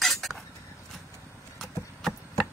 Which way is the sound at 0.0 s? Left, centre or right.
Centre.